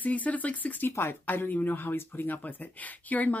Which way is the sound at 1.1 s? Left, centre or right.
Left.